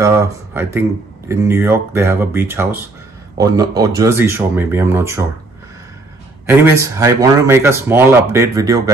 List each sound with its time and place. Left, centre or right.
0.0 s speech: centre
6.5 s speech: centre